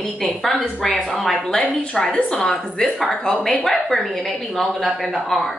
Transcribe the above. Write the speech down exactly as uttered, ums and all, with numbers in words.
Anything from this brand, so I'm like, let me try this one on because this car coat may work for me. It may be long enough in the arm.